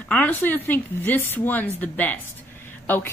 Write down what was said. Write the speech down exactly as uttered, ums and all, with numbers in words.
Honestly, I think this one's the best. Okay.